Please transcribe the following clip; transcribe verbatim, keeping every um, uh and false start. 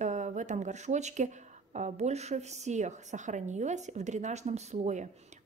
в этом горшочке больше всех сохранилась в дренажном слое.